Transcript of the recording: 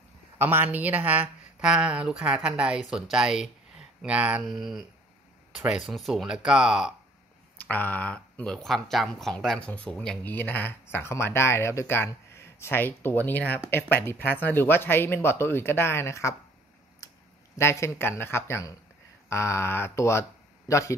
ประมาณนี้นะฮะ ถ้าลูกค้าท่านใดสนใจ งาน thread สูงๆ แล้วก็ หน่วยความจำของแรมสูงๆ อย่างนี้นะฮะ สั่งเข้ามาได้แล้วด้วยการใช้ตัวนี้นะครับ F8D Plus นะหรือว่าใช้เมนบอร์ดตัวอื่นก็ได้นะครับ ได้เช่นกันนะครับ อย่าง ตัวยอดฮิต